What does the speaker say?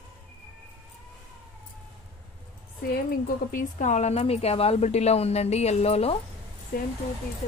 Same ఇంకొక piece కావాలన్నా మీకు అవైలబిలిటీలో ఉందండి. ఎల్లోలో సేమ్ 2 పీసెస్.